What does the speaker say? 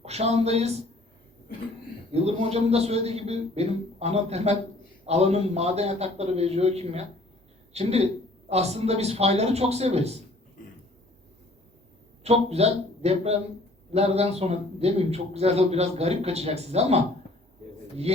Kuşağındayız. Yıldırım Hocam'ın da söylediği gibi benim ana temel alanım maden yatakları ve jeokimya. Şimdi aslında biz fayları çok severiz. Çok güzel depremlerden sonra demeyeyim, çok güzel de biraz garip kaçacak size ama.